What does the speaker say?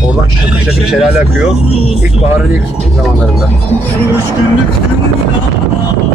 Oradan şakır şakır şelale akıyor. İlkbaharın ilk zamanlarında. Şu üç günlük dünyada.